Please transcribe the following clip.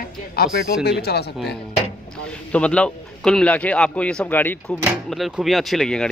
आप पेट्रोल पे भी चला सकते हैं। तो मतलब कुल मिला के आपको ये सब गाड़ी खूब मतलब खूबियाँ अच्छी लगी है गाड़ी।